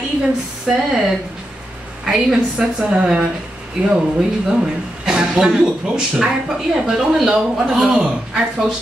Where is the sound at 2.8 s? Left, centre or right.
Right.